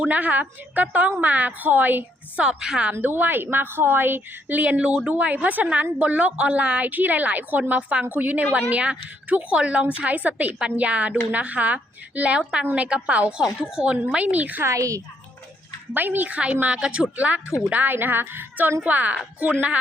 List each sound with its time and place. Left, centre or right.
0.1 s a woman's voice: right
2.4 s a woman's voice: centre
3.0 s a woman's voice: right
12.4 s a woman's voice: centre
13.4 s a woman's voice: centre; by 14.6 s right
14.6 s a woman's voice: right
16.0 s a woman's voice: right
16.4 s a woman's voice: right
17.2 s a woman's voice: right
17.9 s a woman's voice: right